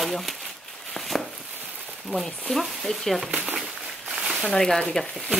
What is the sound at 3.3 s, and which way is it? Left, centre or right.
Speech, right.